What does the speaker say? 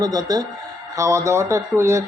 যাতে খাওয়া দাওয়াটা একটু ইয়ে।